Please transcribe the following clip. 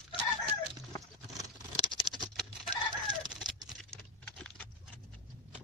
(no speech)